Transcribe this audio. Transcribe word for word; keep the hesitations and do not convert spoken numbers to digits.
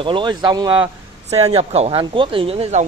Có lỗi dòng uh, xe nhập khẩu Hàn Quốc thì những cái dòng.